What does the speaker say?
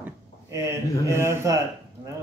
And I thought, that